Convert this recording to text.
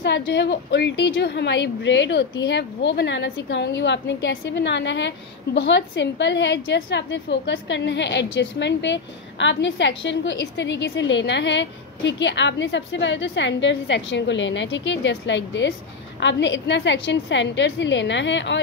साथ जो है वो उल्टी जो हमारी ब्रेड होती है वो बनाना सिखाऊंगी। वो आपने कैसे बनाना है, बहुत सिंपल है। जस्ट आपने फोकस करना है एडजस्टमेंट पे। आपने सेक्शन को इस तरीके से लेना है, ठीक है। आपने सबसे पहले तो सेंटर से सेक्शन को लेना है, ठीक है, just like this. आपने इतना सेक्शन सेंटर से लेना है और।